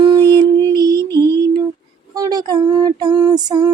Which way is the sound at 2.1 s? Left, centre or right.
Centre.